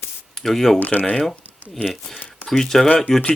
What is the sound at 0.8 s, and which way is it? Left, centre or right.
Speech, left.